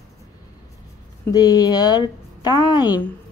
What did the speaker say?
their time.